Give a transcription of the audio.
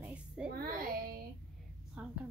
I sit there. Why? So I'm gonna.